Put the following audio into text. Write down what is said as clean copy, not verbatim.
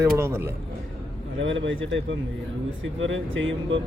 പടമൊന്നുമല്ല. അതേപോലെ ബൈച്ചേട്ടാ, ഇപ്പം ഈ ലൂസിഫർ ചെയ്യുമ്പം.